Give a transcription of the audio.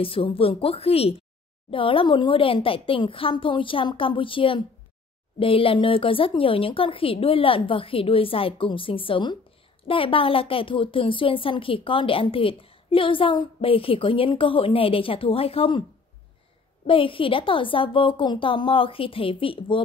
Xuống vương quốc khỉ. Đó là một ngôi đền tại tỉnh Kampong Cham, Campuchia. Đây là nơi có rất nhiều những con khỉ đuôi lợn và khỉ đuôi dài cùng sinh sống. Đại bàng là kẻ thù thường xuyên săn khỉ con để ăn thịt. Liệu rằng bầy khỉ có nhân cơ hội này để trả thù hay không? Bầy khỉ đã tỏ ra vô cùng tò mò khi thấy vị vua.